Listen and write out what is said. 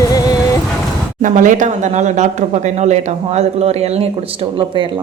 நம்ம லேட்டாக வந்தனால டாக்டர் பார்க்க இன்னும் லேட் ஆகும். அதுக்குள்ளே ஒரு இளநீ குடிச்சிட்டு உள்ளே போயிடலாம்.